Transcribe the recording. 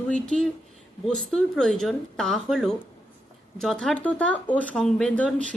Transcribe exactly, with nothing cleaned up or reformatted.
দুইটি বস্তুর প্রয়োজন, তা হলো যথার্থতা ও সংবেদনশীলতা।